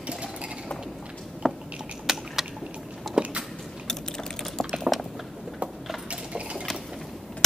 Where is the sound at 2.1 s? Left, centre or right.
Centre.